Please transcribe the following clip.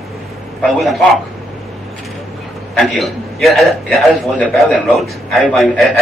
But we can talk. Thank you. Yeah, as for the Belt and Road, everyone.